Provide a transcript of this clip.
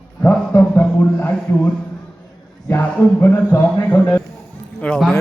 เพราะต้องทำบุญหลายจุด อย่าอุ้มคนละสองให้เขาเดิน เราเดิน